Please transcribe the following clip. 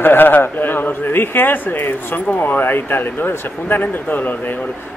Los de Diges son como ahí tal, entonces se juntan entre todos los de.